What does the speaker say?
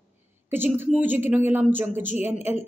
Ka jingthmu jong ki nongïalam jong ka GNLA.